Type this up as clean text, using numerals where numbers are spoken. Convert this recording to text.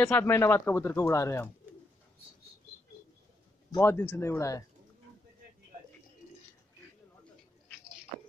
6-7 महीना बाद कबूतर को उड़ा रहे हैं हम, बहुत दिन से नहीं उड़ाए।